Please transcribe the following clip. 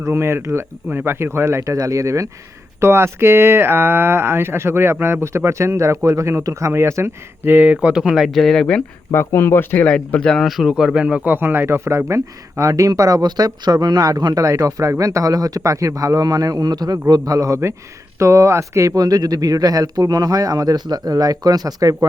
রুমের মানে পাখির ঘরে লাইটটা জ্বালিয়ে দেবেন। তো আজকে আশা করি আপনারা বুঝতে পারছেন যারা কোয়েল পাখি নতুন খামারি আছেন যে কতক্ষণ লাইট জ্বালিয়ে রাখবেন বা কোন বয়স থেকে লাইট জ্বালানো শুরু করবেন বা কখন লাইট অফ রাখবেন। ডিম পাড়া অবস্থায় সর্বনিম্ন 8 ঘন্টা লাইট অফ রাখবেন, তাহলে হচ্ছে পাখির ভালো মানের উন্নত হবে, গ্রোথ ভালো হবে। তো আজকে এই পর্যন্ত। যদি ভিডিওটা হেল্পফুল মনে হয় আমাদের লাইক করেন, সাবস্ক্রাইব করেন।